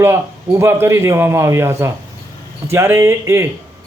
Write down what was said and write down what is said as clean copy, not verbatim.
ઊભા કરી દેવામાં આવ્યા હતા. ત્યારે એ.